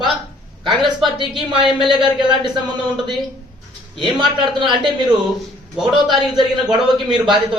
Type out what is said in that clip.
కాంగ్రెస్ పార్టీకి మా ఎమ్మెల్యే గారికి ఎలాంటి సంబంధం ఉంటుంది? ఏం మాట్లాడుతున్నారు అంటే మీరు 1వ తారీఖు జరిగిన గొడవకి మీరు బాధ్యత.